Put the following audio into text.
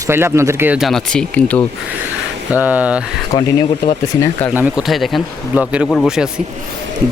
পাইলে আপনাদেরকে জানাচ্ছি, কিন্তু কন্টিনিউ করতে পারতেছি না, কারণ আমি কোথায় দেখেন ব্লকের উপর বসে আছি।